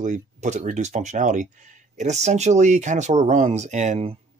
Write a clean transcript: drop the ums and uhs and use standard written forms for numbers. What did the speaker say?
puts it reduced functionality, it essentially kind of sort of runs in